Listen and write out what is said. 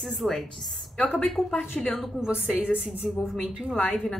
LEDs. Eu acabei compartilhando com vocês esse desenvolvimento em live na